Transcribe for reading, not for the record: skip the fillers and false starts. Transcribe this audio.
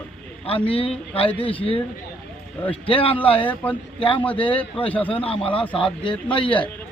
आम्ही कायदेशीर स्टे आणला आहे, पण त्यामध्ये प्रशासन आम्हाला साथ देत नाही आहे.